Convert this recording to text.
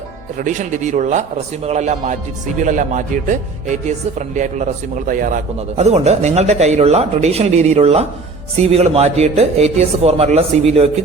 Traditional രീതിയിലുള്ള റെസ്യൂമുകളെല്ലാം മാറ്റി, സിവികളെല്ലാം മാറ്റിയിട്ട് ATS friendly ആയിട്ടുള്ള റെസ്യൂമുകൾ തയ്യാറാക്കുന്നത്. അതുകൊണ്ട് നിങ്ങളുടെ കയ്യിലുള്ള ട്രഡീഷണൽ രീതിയിലുള്ള സിവികൾ മാറ്റിയിട്ട് ATS ഫോർമാറ്റുള്ള സിവിയിലേക്ക്.